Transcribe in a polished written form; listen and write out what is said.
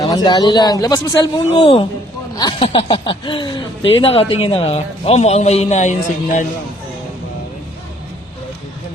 Mandali lang. Labas mo cellphone mo. Tingin ako, tingin ako. Oh, mukhang mahina yung signal.